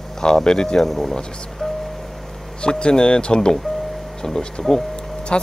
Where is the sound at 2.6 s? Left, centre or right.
Left.